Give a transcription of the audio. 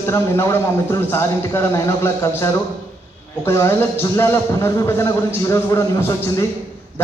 నిన్న కూడా మా మిత్రులు సార్ ఇంటికాడ 9 o'clock కలిశారు. ఒకవేళ జిల్లాల పునర్విభజన గురించి ఈరోజు కూడా న్యూస్ వచ్చింది.